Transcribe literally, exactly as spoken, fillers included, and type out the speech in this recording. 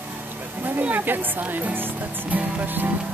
Where do we get signs? That's a good question.